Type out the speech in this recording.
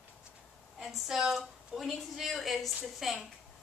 And so what we need to do is to think.